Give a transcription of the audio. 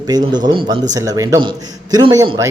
பேருந்துகளும் வந்து செல்ல வேண்டும். திருமயம்.